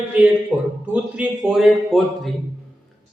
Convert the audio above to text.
384234843.